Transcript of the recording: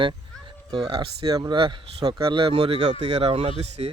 তো আসছি আমরা সকালে মরিগাঁও থেকে রওনা দিছি।